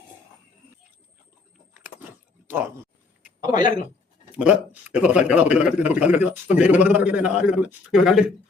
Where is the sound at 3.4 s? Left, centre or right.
Centre.